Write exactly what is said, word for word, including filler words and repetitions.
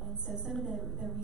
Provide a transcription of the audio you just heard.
And so some of the, the